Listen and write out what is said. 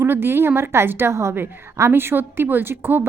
দিয়েই আমার কাজটা হবে। আমি সত্যি বলছি, খুব।